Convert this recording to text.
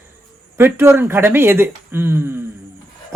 பெற்றோரின் கடமை எது?